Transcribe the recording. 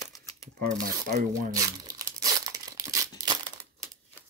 Part of my 31.